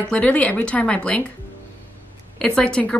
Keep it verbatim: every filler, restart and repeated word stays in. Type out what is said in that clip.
Like literally every time I blink, it's like Tinker